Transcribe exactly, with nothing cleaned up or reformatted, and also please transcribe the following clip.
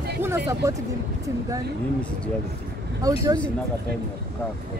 Una support game- timu gani? Mimi sijuagi timu. Haujuangi? Sinaga time ya kukaa kwa.